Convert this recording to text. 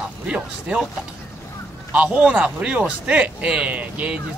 ふりをしておったと。アホなふりをして、芸術。